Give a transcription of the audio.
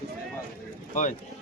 Hoi.